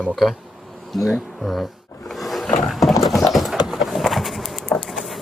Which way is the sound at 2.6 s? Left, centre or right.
Centre.